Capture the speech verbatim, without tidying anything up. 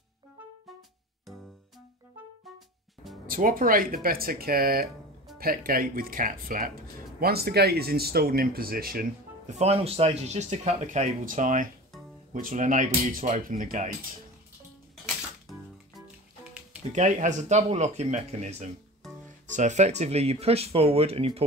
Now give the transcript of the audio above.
To operate the Bettacare Pet Gate with Cat Flap, once the gate is installed and in position, the final stage is just to cut the cable tie, which will enable you to open the gate. The gate has a double locking mechanism, so effectively you push forward and you pull